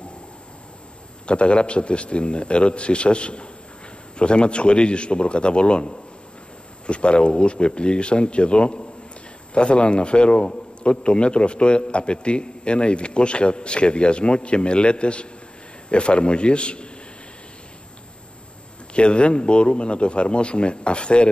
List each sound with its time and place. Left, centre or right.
1.2 s a man's voice: left
18.9 s a man's voice: left